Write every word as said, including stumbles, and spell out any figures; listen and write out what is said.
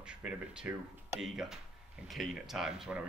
Been a bit too eager and keen at times when I was.